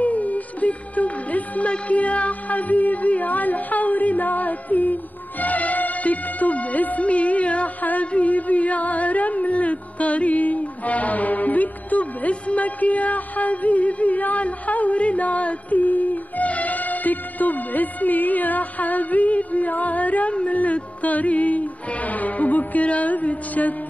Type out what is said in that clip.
بكتب اسمك يا حبيبي عالحور العتيق، تكتب اسمي يا حبيبي عرمل الطريق، بكتب اسمك يا حبيبي عالحور العتيق، تكتب اسمي يا حبيبي عرمل الطريق، وبكرة بتشتي.